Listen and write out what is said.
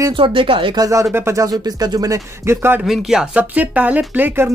Screenshot देखा, 1000 रुपए 50 rupees का जो मैंने gift card win किया। सबसे पहले प्ले करने।